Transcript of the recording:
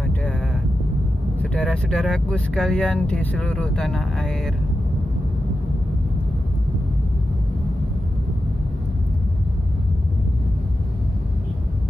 Pada saudara-saudaraku sekalian di seluruh tanah air.